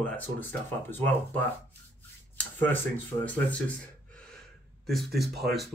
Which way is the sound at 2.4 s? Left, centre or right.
Centre.